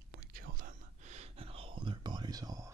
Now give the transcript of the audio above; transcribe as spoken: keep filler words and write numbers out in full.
We kill them and haul their bodies off.